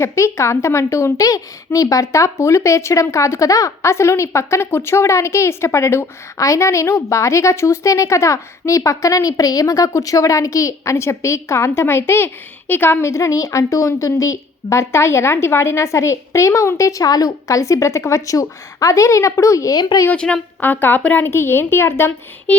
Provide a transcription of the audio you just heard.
చెప్పి కాంతం అంటూ ఉంటే, నీ భర్త పూలు పేర్చడం కాదు కదా, అసలు నీ పక్కన కూర్చోవడానికే ఇష్టపడడు. అయినా నేను భార్యగా చూస్తేనే కదా నీ పక్కన నీ ప్రేమగా కూర్చోవడానికి అని చెప్పి కాంతమైతే ఇక మిథునని అంటూ ఉంటుంది. భర్త ఎలాంటి వాడైనా సరే ప్రేమ ఉంటే చాలు, కలిసి బ్రతకవచ్చు. అదే లేనప్పుడు ఏం ప్రయోజనం? ఆ కాపురానికి ఏంటి అర్థం? ఈ